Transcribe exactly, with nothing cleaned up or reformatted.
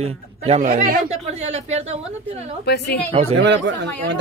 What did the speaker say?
Ya me la Pero usted por si le pierde uno, tiene el otro. Pues sí. Oh, sí.